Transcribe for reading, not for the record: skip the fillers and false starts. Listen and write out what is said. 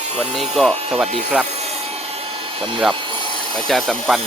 วันนี้ก็สวัสดีครับ สำหรับ ประชาสัมพันธ์